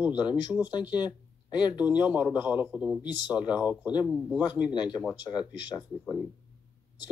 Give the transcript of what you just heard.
دارم. ایشون گفتن که اگر دنیا ما رو به حال خودمون 20 سال رها کنه، اون وقت می‌بینن که ما چقدر پیشرفت می‌کنیم.